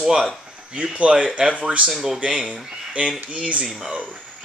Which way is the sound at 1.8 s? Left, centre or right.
Centre.